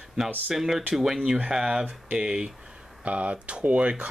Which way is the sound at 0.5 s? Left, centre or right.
Centre.